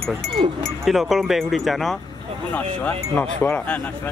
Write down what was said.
Tij laug, koj lub npe hu li cas no? Nom Suav los?